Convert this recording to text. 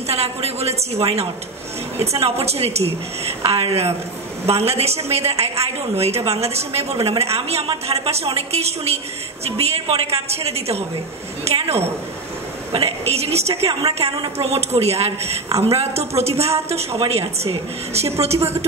চিন্তা না করে বলেছি, why not, it's an opportunity. আর বাংলাদেশের মেয়েদের, I don't know, এটা বাংলাদেশের মেয়ে বলবো না, মানে আমি আমার ধারে পাশে অনেককেই শুনি যে বিয়ের পরে কাজ ছেড়ে দিতে হবে। কেন? মানে এই জিনিসটাকে আমরা কেন না প্রমোট করি? আর আমরা তো প্রতিভা তো সবারই আছে, সে প্রতিভাটুকু।